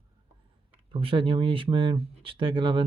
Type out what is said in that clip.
Poprzednio mieliśmy 4 lawendery.